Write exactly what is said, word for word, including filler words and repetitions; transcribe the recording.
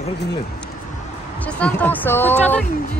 Chisan tongso.